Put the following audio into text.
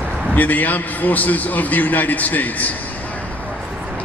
In the Armed Forces of the United States.